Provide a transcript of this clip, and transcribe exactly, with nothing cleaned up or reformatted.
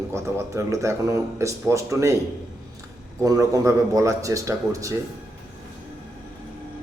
কথাবার্তাগুলো তো এখনও স্পষ্ট নেই, কোন রকমভাবে বলার চেষ্টা করছে।